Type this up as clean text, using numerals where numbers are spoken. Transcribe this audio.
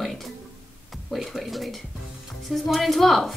Wait. This is 1 in 12.